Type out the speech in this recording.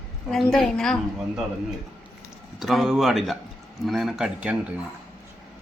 വെന്തോയിനാ? വെന്തുടഞ്ഞു പോയി. ഇത്ര വേവ് പാടില്ല. അങ്ങനെ അങ്ങനെ കടിക്കാൻ കിട്ടുന്ന.